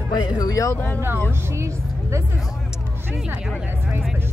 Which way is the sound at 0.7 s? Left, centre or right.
Left.